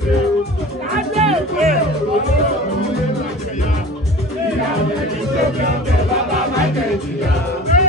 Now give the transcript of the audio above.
Kábíyèsí.